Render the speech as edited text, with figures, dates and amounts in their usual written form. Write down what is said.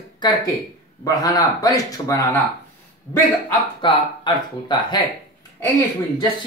करके बढ़ाना, वरिष्ठ बनाना, बिग अप का अर्थ होता है। English mean just.